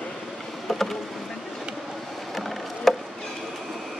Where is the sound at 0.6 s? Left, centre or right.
Centre.